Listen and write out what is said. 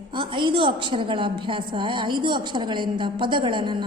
ಆ ಐದು ಅಕ್ಷರಗಳ ಅಭ್ಯಾಸ, ಐದು ಅಕ್ಷರಗಳಿಂದ ಪದಗಳನ್ನು.